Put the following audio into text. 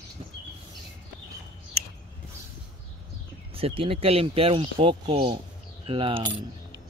Se tiene que limpiar un poco la.